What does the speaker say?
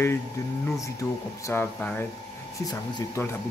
De nos vidéos comme ça apparaître. Si ça vous étonne, ça vous